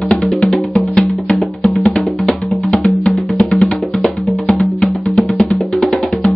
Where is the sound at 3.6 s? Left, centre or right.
Centre.